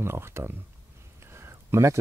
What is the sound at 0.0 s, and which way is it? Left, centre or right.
Speech, right.